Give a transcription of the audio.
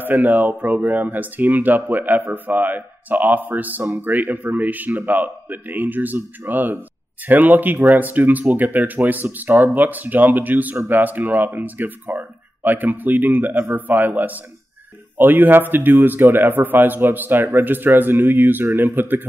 FNL program has teamed up with EverFi to offer some great information about the dangers of drugs. 10 lucky grant students will get their choice of Starbucks, Jamba Juice, or Baskin-Robbins gift card by completing the EverFi lesson. All you have to do is go to EverFi's website, register as a new user, and input the